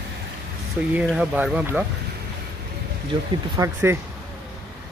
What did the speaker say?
सो ये रहा 12वां ब्लॉक, जो कि इत्तेफाक से।